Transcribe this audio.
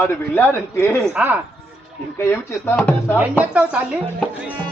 వాడు వెళ్ళాడంటే ఇంకా ఏమి చేస్తానో తెలుసా? ఏం చేస్తావు తల్లి?